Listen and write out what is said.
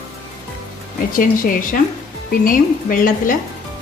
വെച്ചതിന് ശേഷം പിന്നെയും വെള്ളത്തിൽ